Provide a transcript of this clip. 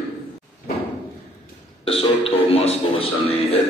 Պրոֆեսոր Թովմաս Պողոսյանի հետ։